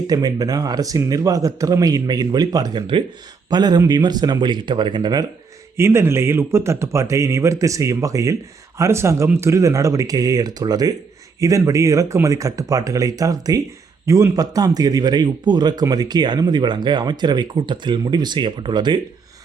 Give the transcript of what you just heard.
என்பன அரசின் நிர்வாக திறமையின்மையின் வெளிப்பாடு என்று பலரும் விமர்சனம் வெளியிட்டு வருகின்றனர். இந்த நிலையில் உப்பு தட்டுப்பாட்டை நிவர்த்தி செய்யும் வகையில் அரசாங்கம் துரித நடவடிக்கையை எடுத்துள்ளது. இதன்படி இறக்குமதி கட்டுப்பாட்டுகளை தளர்த்தி ஜூன் 10ஆம் தேதி வரை உப்பு இறக்குமதிக்கு அனுமதி வழங்க அமைச்சரவை கூட்டத்தில் முடிவு செய்யப்பட்டுள்ளது.